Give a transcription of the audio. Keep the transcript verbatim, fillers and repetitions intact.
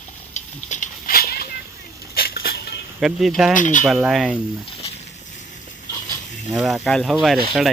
કરી દીધા ને ઊભા લાઈનમાં. હવે આ કાલ સવારે સડાઈ.